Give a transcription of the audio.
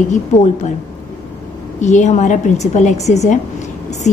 पोल पर। ये हमारा प्रिंसिपल एक्सिस है।